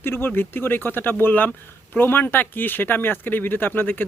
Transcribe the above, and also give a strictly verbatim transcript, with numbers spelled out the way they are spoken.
উপর ভিত্তি করে এই কথাটা বললাম, প্রমাণটা কি সেটা আমি আজকের এই ভিডিওতে আপনাদেরকে।